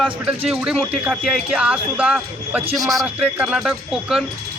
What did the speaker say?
हॉस्पिटलची एवढी मोठी ख्याती आहे की आजसुद्धा पश्चिम महाराष्ट्र, कर्नाटक, कोकण.